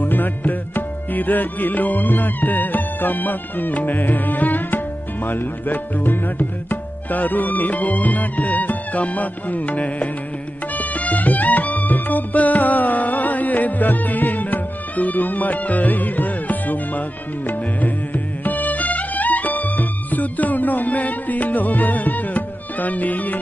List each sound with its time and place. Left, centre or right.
0.0 s music: left